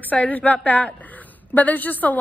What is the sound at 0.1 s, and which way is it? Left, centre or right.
Speech, left.